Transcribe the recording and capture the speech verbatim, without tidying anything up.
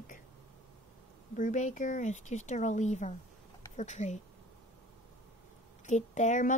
Brubaker is just a reliever for Trade. Get there,